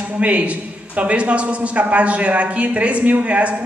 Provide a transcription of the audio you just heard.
Por mês. Talvez nós fôssemos capazes de gerar aqui R$ 3.000 por